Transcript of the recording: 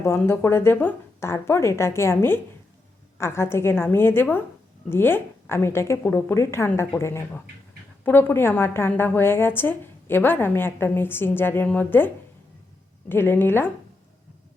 বন্ধ করে দেব। তারপর এটাকে আমি আখা থেকে নামিয়ে দেব, দিয়ে আমি এটাকে পুরোপুরি ঠান্ডা করে নেব। পুরোপুরি আমার ঠান্ডা হয়ে গেছে। এবার আমি একটা মিক্সিং জারের মধ্যে ঢেলে নিলাম।